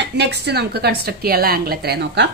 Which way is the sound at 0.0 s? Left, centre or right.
Right.